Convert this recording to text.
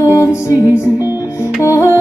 The season. Oh.